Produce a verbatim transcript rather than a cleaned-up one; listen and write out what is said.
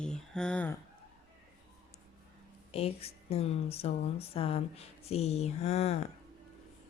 ห้า x หนึ่งสองสามสี่ห้า